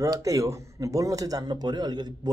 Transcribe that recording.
र त्यही हो, बोल्न चाहिँ जान्नु पऱ्यो अलिकति।